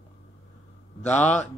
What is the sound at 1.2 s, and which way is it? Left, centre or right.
Speech, left.